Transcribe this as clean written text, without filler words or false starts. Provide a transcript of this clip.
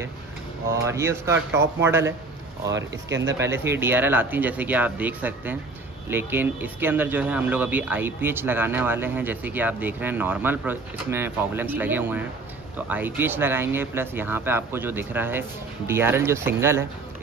और ये उसका टॉप मॉडल है और इसके अंदर पहले से ही DRL आती हैं जैसे कि आप देख सकते हैं, लेकिन इसके अंदर जो है हम लोग अभी IPH लगाने वाले हैं। जैसे कि आप देख रहे हैं नॉर्मल इसमें फॉग लैंप्स लगे हुए हैं, तो IPH लगाएंगे। प्लस यहाँ पे आपको जो दिख रहा है DRL जो सिंगल है,